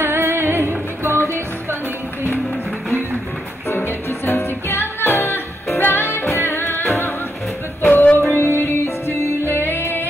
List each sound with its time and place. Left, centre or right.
0.0 s music: right
3.6 s music: left
7.8 s music: left
8.2 s music: left
9.5 s music: left